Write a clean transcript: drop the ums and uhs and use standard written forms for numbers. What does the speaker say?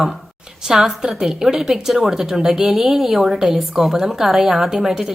ശാസ്ത്രത്തിൽ ഇവിടെ ഒരു പിക്ചർ കൊടുത്തിട്ടുണ്ട്, ഗലീലിയോയുടെ ടെലിസ്കോപ്പ്. നമുക്കറിയാം ആദ്യമായിട്ട്